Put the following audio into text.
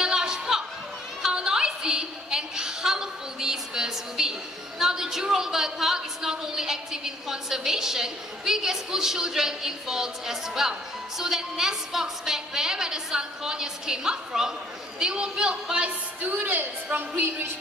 Large flock. How noisy and colorful these birds will be. Now, the Jurong Bird Park is not only active in conservation, we get school children involved as well. So that nest box back there where the sun conures came up from, they were built by students from Greenwich.